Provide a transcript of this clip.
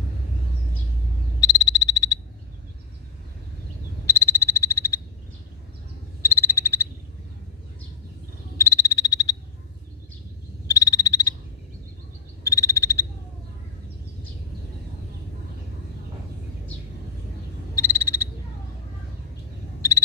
(no speech)